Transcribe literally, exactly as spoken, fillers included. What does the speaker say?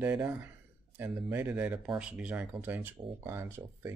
Data, and the metadata parser design contains all kinds of things.